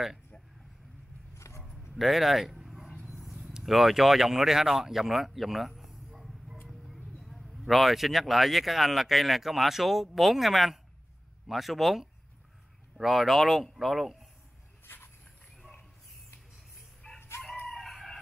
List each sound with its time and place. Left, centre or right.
1.5 s a sound: left
2.0 s bow-wow: centre
3.1 s a sound: centre
6.9 s speech: centre
17.0 s crowing: left
17.6 s chicken: centre